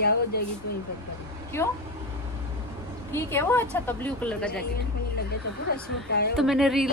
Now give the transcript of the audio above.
हो जाएगी तो ही। क्यों, ठीक है वो अच्छा था ब्लू कलर का जैकेट। तो मैंने रील।